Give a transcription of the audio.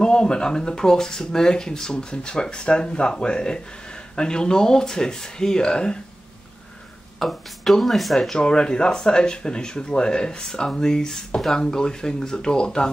Moment, I'm in the process of making something to extend that way, and you'll notice here I've done this edge already. That's the edge finish with lace and these dangly things that don't dangle.